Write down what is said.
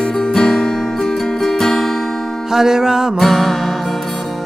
Hare Rama.